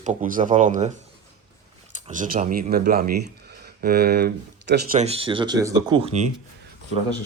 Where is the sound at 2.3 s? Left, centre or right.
Right.